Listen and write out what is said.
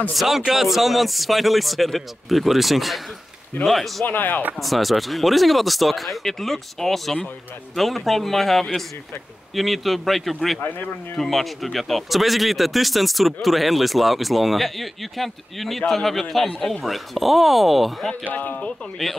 Some God, someone's finally said it. Big, what do you think? Nice. One eye out. It's nice, right? What do you think about the stock? It looks awesome. The only problem I have is you need to break your grip too much to get up. So basically the distance to the handle is longer. Yeah, you can't, you need to have your thumb over it. Oh. Pocket.